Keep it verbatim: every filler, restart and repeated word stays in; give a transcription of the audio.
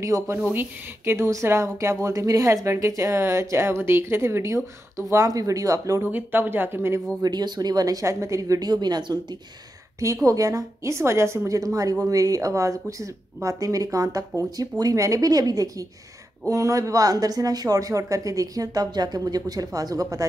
Video open होगी कि दूसरा वो क्या बोलते हैं, मेरे हस्बैंड के च, च, वो देख रहे थे वीडियो, तो वहाँ पे वीडियो अपलोड होगी, तब जाके मैंने वो वीडियो सुनी, वरना शायद मैं तेरी वीडियो भी ना सुनती। ठीक हो गया ना? इस वजह से मुझे तुम्हारी वो मेरी आवाज़, कुछ बातें मेरे कान तक पहुंची, पूरी मैंने भी नहीं अभी देखी, उन्होंने भी अंदर से ना शॉर्ट शॉर्ट करके देखी और तब जाके मुझे कुछ अल्फाजों का पता।